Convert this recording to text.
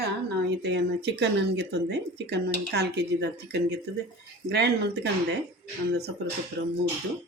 ನಾವು ಈತ ಏನು ಚಿಕನ್ ಗೆತ್ತೊಂದೆ. ಚಿಕನ್ ಒಂದು 1/4 ಕೆಜಿದ ಚಿಕನ್ ಗೆತ್ತದೆ ಗ್ರೈಂಡ್ ಮಲ್ತ್ಕಂದೆ ಒಂದು ಸೊಪ್ಪರ ಸೊಪ್ಪರ ಮೂರ್ದು.